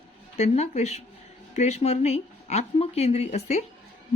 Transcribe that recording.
त्यांना क्रेश्मरने आत्मकेंद्री असे.